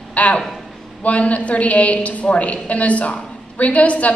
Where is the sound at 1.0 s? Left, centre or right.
Left.